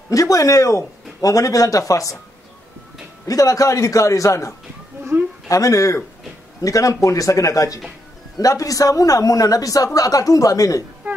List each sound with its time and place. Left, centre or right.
0.1 s speech: left
3.3 s a man's voice: left
11.1 s music: right